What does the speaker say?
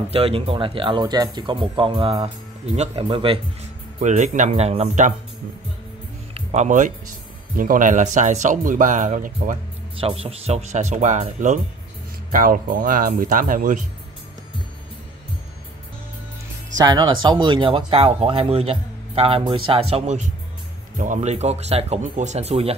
Chơi những con này thì alo cho em, chỉ có một con duy nhất em mới về QRX 5500 khóa mới. Những con này là size 63 các bác, size 63 này, lớn, cao là khoảng 18 20. Size nó là 60 nha bác, cao khoảng 20 nha, cao 20, size 60. Dòng âm ly có size khủng của Sansui nha.